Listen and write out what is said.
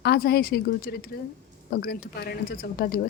आज आहे श्री गुरुचरित्र ग्रंथ पारायणाचा चौथा दिवस.